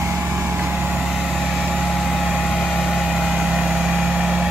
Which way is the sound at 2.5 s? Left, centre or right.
Centre.